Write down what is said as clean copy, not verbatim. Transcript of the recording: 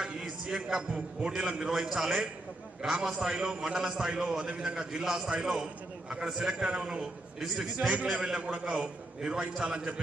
ఈ CM cup పోటీలను నిర్వహించాలి. గ్రామ స్థాయిలో, మండల స్థాయిలో, అదేవిధంగా జిల్లా స్థాయిలో అక్కడ సెలెక్ట్ అయిన డిస్ట్రిక్ట్, స్టేట్ లెవెల్లో కూడా నిర్వహించాలని చెప్పి.